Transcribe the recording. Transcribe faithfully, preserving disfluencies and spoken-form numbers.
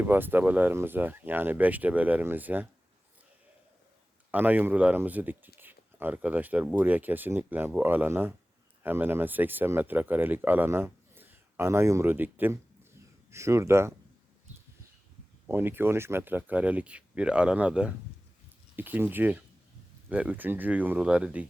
Bastabalarımıza, yani beş tebelerimize ana yumrularımızı diktik. Arkadaşlar buraya kesinlikle bu alana hemen hemen seksen metrekarelik alana ana yumru diktim. Şurada on iki on üç metrekarelik bir alana da ikinci ve üçüncü yumruları dik.